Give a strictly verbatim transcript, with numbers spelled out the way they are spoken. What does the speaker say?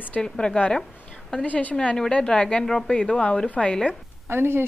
ലിസ്റ്റിൽ പ്രകാരം. അതിനുശേഷം ഞാനിവിടെ drag and drop ചെയ്തു ആ ഒരു ഫയല്. അതിനുശേഷം.